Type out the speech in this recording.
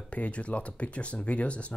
Page with lots of pictures and videos. It's